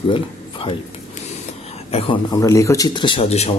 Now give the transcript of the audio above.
5। এখন আমরা লেখচিত্রের সাহায্যে।